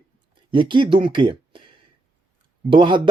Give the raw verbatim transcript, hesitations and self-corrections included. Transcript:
Які думки? Благодать.